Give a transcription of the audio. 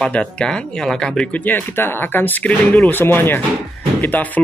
padatkan, ya langkah berikutnya kita akan screening dulu semuanya. Kita